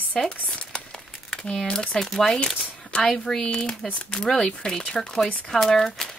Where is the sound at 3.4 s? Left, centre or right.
Left.